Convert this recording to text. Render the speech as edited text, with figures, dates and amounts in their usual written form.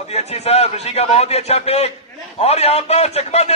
बहुत ही अच्छी सर, ऋषि का बहुत ही अच्छा पिक और यहाँ पर चकमा।